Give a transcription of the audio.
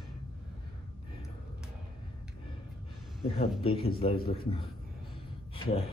Look how big his legs look now. Yeah.